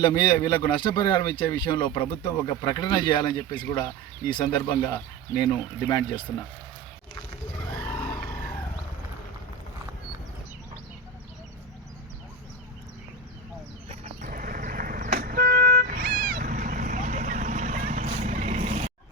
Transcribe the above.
వీళ్ళకు నష్టపరిహారం ఇచ్చే విషయంలో ప్రభుత్వం ఒక ప్రకటన చేయాలని చెప్పేసి కూడా ఈ సందర్భంగా నేను డిమాండ్ చేస్తున్నా.